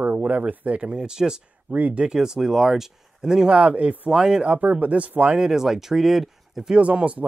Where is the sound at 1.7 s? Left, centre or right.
Right.